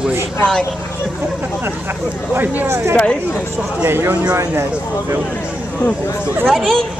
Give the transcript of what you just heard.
Right. Dave? Yeah, you're on your own there, Phil. Ready?